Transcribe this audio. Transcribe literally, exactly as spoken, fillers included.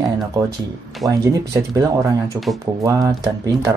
Ayanokoji. Koenji ini bisa dibilang orang yang cukup kuat dan pintar.